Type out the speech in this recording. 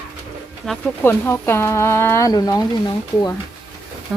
รักทุกคนเท่ากัน ดูน้องสิน้องกลัว